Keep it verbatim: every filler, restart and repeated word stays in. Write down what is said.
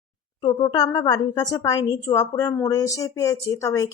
টোটোটা আমরা বাড়ির কাছে পাইনি, চুয়াপুরের মোড়ে এসেই পেয়েছি। তবে।